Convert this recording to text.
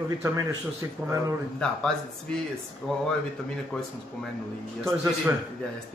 Vitamine što ste ih pomenuli. Da, pazi, svi ove vitamine koje smo spomenuli. To je za sve. Jeste.